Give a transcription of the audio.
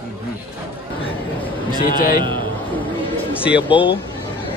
You see it, Tay? See a bull?